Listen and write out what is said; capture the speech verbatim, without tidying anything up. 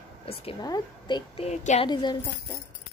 उसके बाद देखते हैं क्या रिजल्ट आता है।